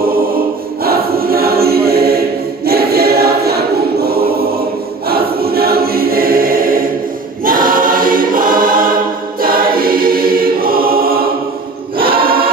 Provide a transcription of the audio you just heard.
Afuna wile, ne kyela kya ku ngo, afuna wile. Naima talimo.